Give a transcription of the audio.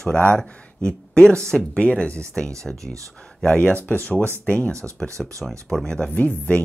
E perceber a existência disso. E aí as pessoas têm essas percepções por meio da vivência.